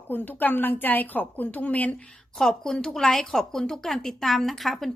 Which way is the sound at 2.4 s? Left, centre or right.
Centre.